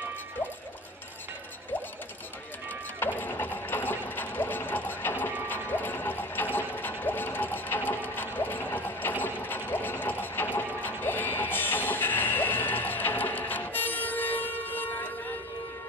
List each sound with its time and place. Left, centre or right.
3.0 s sewing machine: left